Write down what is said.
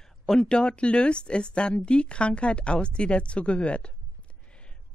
Und dort löst es dann die Krankheit aus, die dazu gehört.